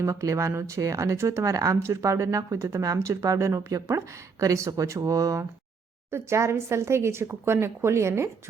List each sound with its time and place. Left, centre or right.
0.0 s speech: right
6.1 s speech: right